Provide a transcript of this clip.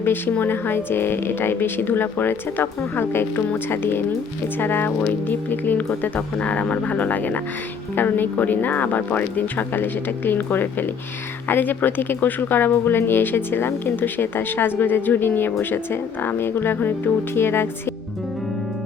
বেশি মনে হয় যে এটাই বেশি ধুলা পড়েছে, তখন হালকা একটু মোছা দিয়ে নিই। এছাড়া ওই ডিপলি ক্লিন করতে তখন আর আমার ভালো লাগে না, কারণেই করি না। আবার পরের দিন সকালে সেটা ক্লিন করে ফেলি। আর এই যে প্রথিকে গোসল করাবো বলে নিয়ে এসেছিলাম, কিন্তু সে তার সাজগোজের ঝুড়ি নিয়ে বসেছে, তো আমি এগুলো এখন একটু উঠিয়ে রাখছি।